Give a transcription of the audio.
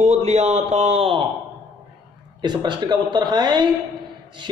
गोद लिया था? इस प्रश्न का उत्तर है।